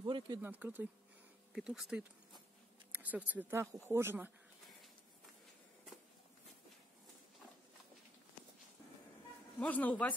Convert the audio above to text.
Дворик видно открытый. Петух стоит. Все в цветах, ухожено. Можно у Васьки.